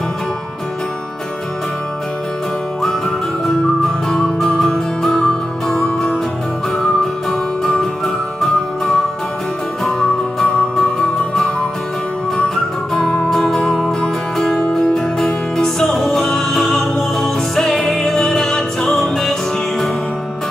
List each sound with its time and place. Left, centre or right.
3.4 s music: centre
6.8 s music: centre
10.0 s music: left
10.8 s music: centre
12.9 s music: centre